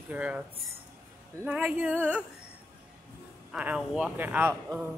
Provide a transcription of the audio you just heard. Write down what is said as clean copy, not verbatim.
Girl, Niyah, I am walking out of